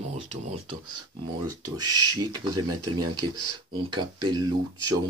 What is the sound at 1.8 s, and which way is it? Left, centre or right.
Speech, centre.